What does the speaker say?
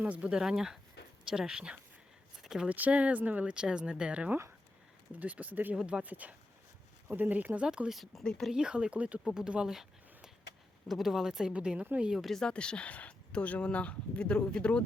У нас буде рання черешня. Це таке величезне, величезне дерево. Дідусь посадив його 21 рік назад, коли сюди приїхали, коли тут побудували, добудували цей будинок. Ну, її обрізати ще теж вона відродиться.